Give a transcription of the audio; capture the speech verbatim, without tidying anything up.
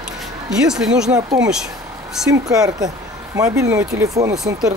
Если нужна помощь сим-карта мобильного телефона с интернетом,